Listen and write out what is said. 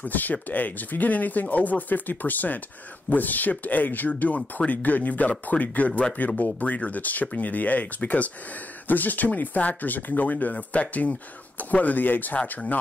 With shipped eggs. If you get anything over 50% with shipped eggs, you're doing pretty good, and you've got a pretty good reputable breeder that's shipping you the eggs, because there's just too many factors that can go into affecting whether the eggs hatch or not.